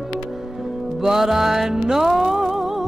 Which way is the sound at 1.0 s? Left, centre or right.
Centre.